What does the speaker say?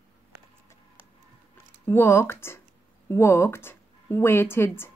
Walked, walked, waited.